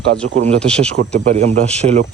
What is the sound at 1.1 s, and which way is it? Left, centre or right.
Speech, right.